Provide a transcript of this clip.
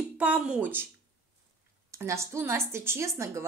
Помочь. На что Настя честно говорит.